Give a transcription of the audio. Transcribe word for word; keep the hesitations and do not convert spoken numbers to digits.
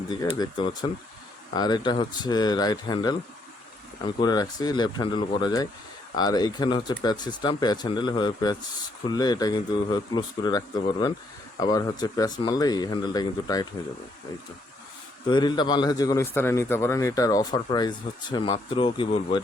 দিকে দেখতে পাচ্ছেন। আর এটা হচ্ছে রাইট হ্যান্ডেল, আমি করে রাখছি, লেফট হ্যান্ডেলও করা যায়। আর এইখানে হচ্ছে প্যাচ সিস্টেম, প্যাচ হ্যান্ডেল হয়ে প্যাচ খুললে এটা কিন্তু ক্লোজ করে রাখতে পারবেন। আবার হচ্ছে প্যাচ মারলেই হ্যান্ডেলটা কিন্তু টাইট হয়ে যাবে। এই তো। তো এই রিলটা বাংলাদেশের যে কোনো স্থানে নিতে পারেন। এটার অফার প্রাইস হচ্ছে মাত্র, কি বলবো।